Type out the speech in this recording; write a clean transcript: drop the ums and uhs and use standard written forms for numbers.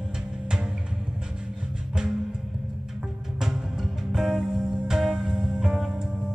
(no speech)